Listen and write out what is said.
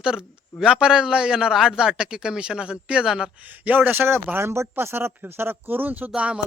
तर व्यापाऱ्याला येणार 8-10% कमिशन असेल ते जाणार. एवढ्या सगळ्या भांबट पसारा फिसारा करून सुद्धा आम्हाला.